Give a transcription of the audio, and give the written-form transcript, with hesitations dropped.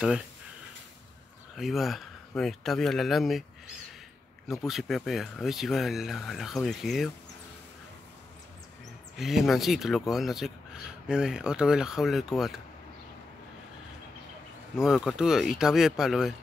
A ver. Ahí va. Está bien el alambre. No puse pea pea. A ver si va la jaula de jideo. Es mansito, loco, anda seca. Mira, otra vez la jaula de cobata. Nueve cortuga y está bien el palo, ve.